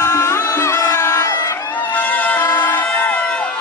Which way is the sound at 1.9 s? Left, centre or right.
Left.